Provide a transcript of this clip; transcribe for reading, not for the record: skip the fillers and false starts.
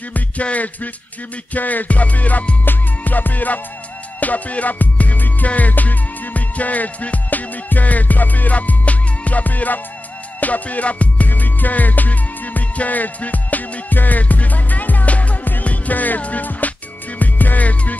Give me cash, bitch. Give me cash. Drop it up, drop it up, drop it up. Give me cash, bitch. Give me cash, bitch. Give me cash. Drop it up, drop it up, drop it up. Give me cash, bitch. Give me cash, bitch. Give me cash, bitch. Give me cash, bitch. Give me cash, bitch.